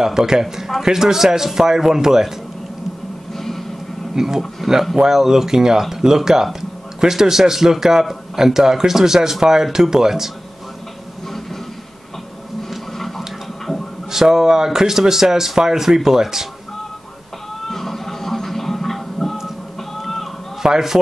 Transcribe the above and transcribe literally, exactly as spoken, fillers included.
Up, okay. Christopher says fire one bullet. No, while looking up. Look up. Christopher says look up, and uh, Christopher says fire two bullets. So uh, Christopher says fire three bullets. Fire four.